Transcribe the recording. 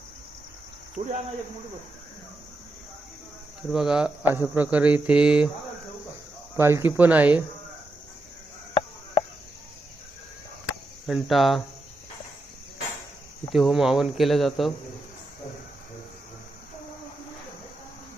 तर बघा, अशा प्रकारे इथे पालखी पण आहे. घंटा, इथे होम हवन केलं जातं.